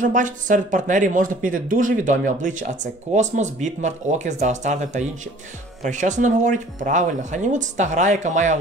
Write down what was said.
Бачити, серед партнерів можна помітити дуже відомі обличчя, а це Космос, Бітмарт, Окіс, Даостартер та інші. Про що це нам говорить? Правильно, Honeywood – це та гра, яка має